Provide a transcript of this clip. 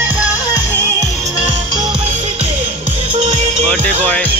Birthday boy.